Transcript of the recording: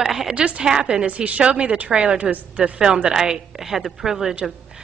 What just happened is he showed me the trailer to the film that I had the privilege of